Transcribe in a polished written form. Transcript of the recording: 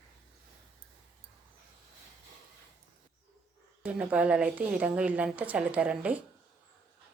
జొన్న పొలాలు అయితే ఈ విధంగా ఇల్లంతా చల్లుతారండి.